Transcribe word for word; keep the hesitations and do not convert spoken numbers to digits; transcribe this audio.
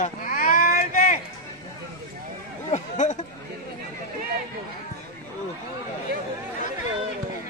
Albe.